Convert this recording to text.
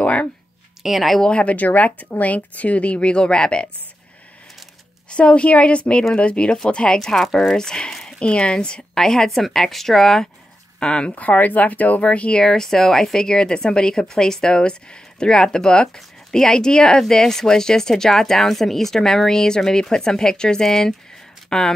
And I will have a direct link to the Regal Rabbits. So here I just made one of those beautiful tag toppers, and I had some extra cards left over here, so I figured that somebody could place those throughout the book. The idea of this was just to jot down some Easter memories or maybe put some pictures in.